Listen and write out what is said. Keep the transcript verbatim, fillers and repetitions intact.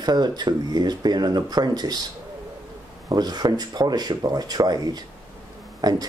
Third two years being an apprentice. I was a French polisher by trade and